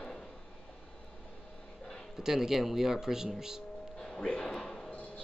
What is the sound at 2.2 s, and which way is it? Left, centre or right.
Speech, centre.